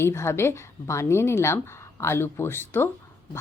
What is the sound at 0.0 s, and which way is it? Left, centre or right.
Speech, left.